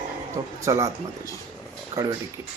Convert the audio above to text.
तो चला आतमध्ये मग काढूया तिकीट.